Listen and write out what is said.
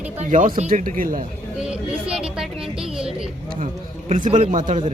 ಯಾವ ಸಬ್ಜೆಕ್ಟಿಗೆ ಇಲ್ಲ? BCA ಡಿಪಾರ್ಟ್ಮೆಂಟಿಗೆ ಇಲ್ರಿ. ಹಾಂ, ಪ್ರಿನ್ಸಿಪಲ್ಗೆ ಮಾತಾಡಿದ್ರಿ?